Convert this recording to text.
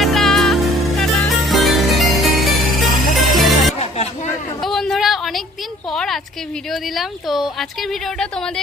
তো বন্ধুরা, অনেক দিন পর আজকে ভিডিও দিলাম। তো আজকের ভিডিওটা তোমাদের